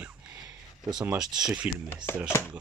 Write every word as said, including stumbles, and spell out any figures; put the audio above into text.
To są aż trzy filmy strasznego.